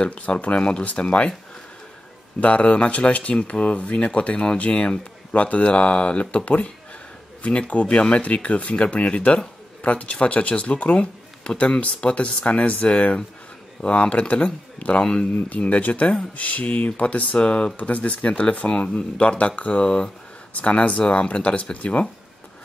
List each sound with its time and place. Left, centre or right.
0.0 s speech: left
0.6 s speech: left
2.4 s speech: left
18.7 s speech: left
19.8 s speech: left
20.5 s speech: left